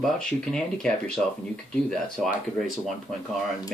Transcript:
Bucks, you can handicap yourself, and you could do that. So I could race a 1-point car and